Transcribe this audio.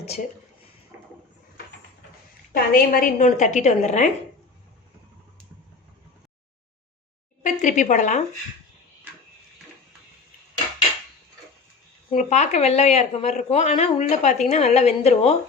இப்போ அதே மாதிரி இன்னொன்று தட்டிட்டு வந்துடுறேன். இப்போ திருப்பி போடலாம். உங்களுக்கு பார்க்க வெள்ளையாக இருக்க மாதிரி இருக்கும், ஆனால் உள்ளே பார்த்தீங்கன்னா நல்லா வெந்துடும்.